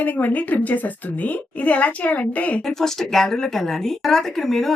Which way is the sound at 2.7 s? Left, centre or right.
Centre.